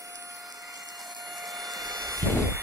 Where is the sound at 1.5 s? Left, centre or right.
Right.